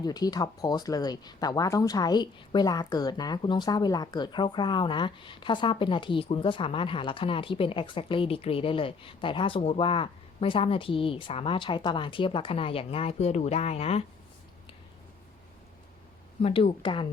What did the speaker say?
อยู่ที่ top post เลย แต่ว่าต้องใช้เวลาเกิดนะ คุณต้องทราบเวลาเกิดคร่าวๆนะ ถ้าทราบเป็นนาทีคุณก็สามารถหาลัคนาที่เป็น exactly degree ได้เลย แต่ถ้าสมมุติว่าไม่ทราบนาทีสามารถใช้ตารางเทียบลัคนาอย่างง่ายเพื่อดูได้นะ มาดูกัน